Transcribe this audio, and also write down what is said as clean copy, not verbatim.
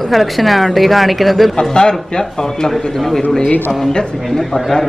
കളക്ഷനാണ് കേട്ടോ ഈ കാണിക്കുന്നത്. 10,000 റുപ്യ ടോട്ടൽ നമുക്ക് ഇതിന് വരുള്ളൂ. ഈ പവന്റെ സെറ്റിന് 10,000.